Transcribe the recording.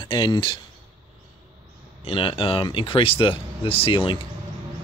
And, you know, increase the ceiling.